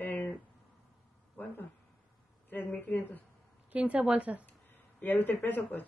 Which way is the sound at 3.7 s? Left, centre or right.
Right.